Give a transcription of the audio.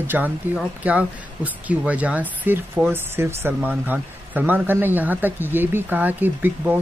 जानती हो आप क्या उसकी वजह? सिर्फ और सिर्फ सलमान खान। सलमान खान ने यहाँ तक ये भी कहा कि बिग बॉस।